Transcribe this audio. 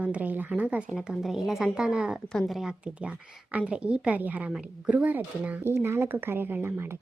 ತೊಂದರೆ, ಇಲ್ಲ ಹಣಕಾಸಿನ ತೊಂದರೆ, ಇಲ್ಲ ಸಂತಾನ ತೊಂದರೆ ಆಗ್ತಿದೆಯಾ ಅಂದರೆ ಈ ಪರಿಹಾರ ಮಾಡಿ. ಗುರುವಾರ ದಿನ ಈ 4 ಕಾರ್ಯಗಳನ್ನ ಮಾಡೋಕ್ಕೆ.